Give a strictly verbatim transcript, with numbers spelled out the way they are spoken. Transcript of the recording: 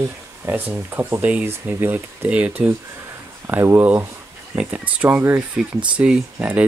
As in a couple days, maybe like a day or two, I will make that stronger. If you can see, that is.